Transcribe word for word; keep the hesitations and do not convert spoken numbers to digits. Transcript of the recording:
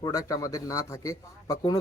Product আমাদের না থাকে বা কোনো।